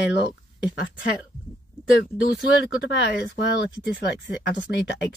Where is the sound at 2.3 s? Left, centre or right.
Left.